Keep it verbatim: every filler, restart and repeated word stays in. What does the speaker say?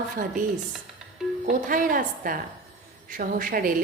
ফাদিস, কোথায় রাস্তা? সহসা রেলে।